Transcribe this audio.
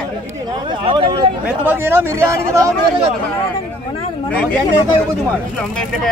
මෙතුමා කියනවා මිරියානිද මාව බේරගත්තා. මම කියන්නේ ඒකයි ඔබතුමාට.